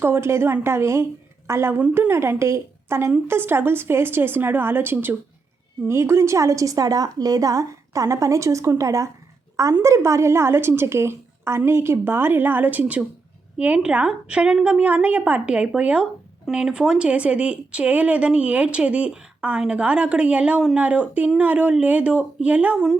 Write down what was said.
కోవట్లేదు అంటావే, అలా ఉంటున్నాడంటే తనెంత struggles face చేస్తున్నాడో ఆలోచించు. నీ గురించి ఆలోచిస్తాడా లేదా తన పనే చూసుకుంటాడా? అందరి భార్యలా ఆలోచించకే, అన్నయ్యకి భార్యలా ఆలోచించు. ఏంట్రా సడన్గా మీ అన్నయ్య పార్టీ అయిపోయావు? నేను ఫోన్ చేసేది చేయలేదని ఏడ్చేది, ఆయన గారు అక్కడ ఎలా ఉన్నారో, తిన్నారో లేదో, ఎలా